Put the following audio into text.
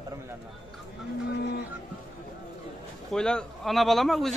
1 milliondan. Qo'ylar ona bolami o'zi?